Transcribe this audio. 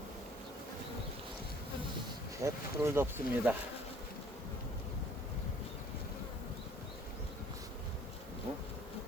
대토를 덮습니다. 그리고.